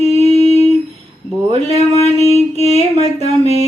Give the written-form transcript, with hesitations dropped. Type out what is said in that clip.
બોલવાની કેમ તમે?